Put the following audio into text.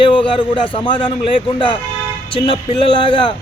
గారు కూడా సమాధానం లేకుండా చిన్న పిల్లలాగా.